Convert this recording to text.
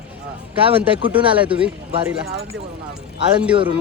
काय म्हणताय, कुठून आलाय तुम्ही बारीला? आळंदीवरून.